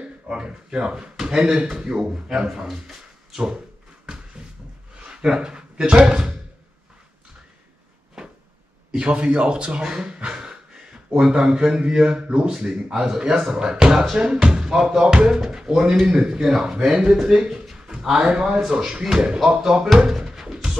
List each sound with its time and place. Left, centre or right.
0.3 s speech: right
5.0 s speech: right
8.9 s speech: right
12.5 s speech: centre
17.7 s a sound: centre
18.1 s speech: right
18.6 s speech: centre
18.9 s speech: right
20.1 s music: centre